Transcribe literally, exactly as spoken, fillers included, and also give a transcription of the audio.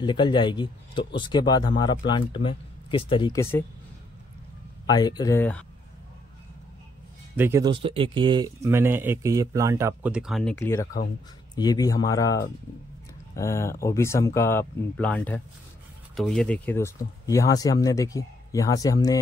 निकल जाएगी तो उसके बाद हमारा प्लांट में किस तरीके से आए। देखिए दोस्तों, एक ये मैंने एक ये प्लांट आपको दिखाने के लिए रखा हूँ, ये भी हमारा ओबिसम का प्लांट है। तो ये देखिए दोस्तों, यहाँ से हमने देखिए यहाँ से हमने।